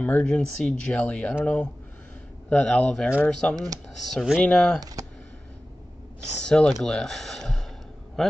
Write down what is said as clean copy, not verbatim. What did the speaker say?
Emergency Jelly. I don't know. Is that aloe vera or something? Serena. Sigilyph. What?